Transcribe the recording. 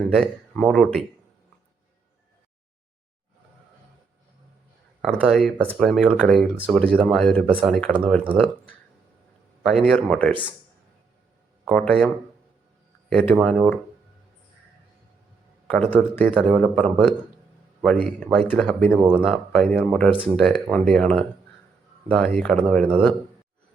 മോളൂട്ടി. അടുത്തതായി ബസ് പ്രേമികൾക്കിടയിൽ സുപരിചിതമായ ഒരു ബസ്സാണ് ഈ കടന്നു വരുന്നത്. പയനിയർ മോട്ടോഴ്സ്, കോട്ടയം ഏറ്റുമാനൂർ കടുത്തുരുത്തി തലയോലപ്പറമ്പ് വഴി വൈറ്റില ഹബ്ബിന് പോകുന്ന പയനിയർ മോട്ടോഴ്സിന്റെ വണ്ടിയാണ് ഇതാ ഈ കടന്നു വരുന്നത്.